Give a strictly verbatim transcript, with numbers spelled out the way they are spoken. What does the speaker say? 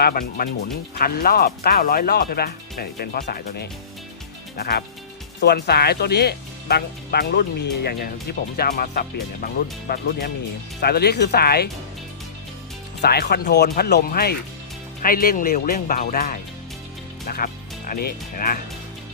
ว่ามันมันหมุนพันรอบ เก้าร้อย รอบใช่ไหมนี่เป็นเพราะสายตัวนี้ นะครับ ส่วนสายตัวนี้บางบางรุ่นมีอย่างอย่างที่ผมจะเอามาสับเปลี่ยนเนี่ยบางรุ่นบางรุ่นนี้มี สายตัวนี้คือสาย สาย control พัดลมให้ ให้เร่งเร็วเร่งเบาได้ นะครับ อันนี้เห็นไหม